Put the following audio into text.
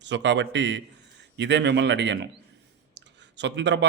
So కాబట్టి ఇదే మిమ్మల్ని అడిగాను. స్వతంత్ర.